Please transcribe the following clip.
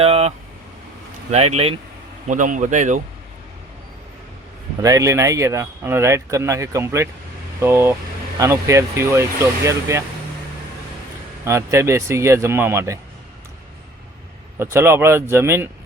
Ride લઈને હું તમને બતાવી દઉં. રાઈડ લઈને આવી ગયા હતા અને રાઈડ કરી નાખી કમ્પ્લીટ. તો આનો ફેર થયો હોય 111 રૂપિયા. અત્યારે બેસી ગયા જમવા માટે. તો ચલો, આપણે જમીન.